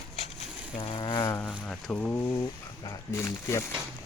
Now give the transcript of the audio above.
สาธุอากาศเย็นเจี๊ยบ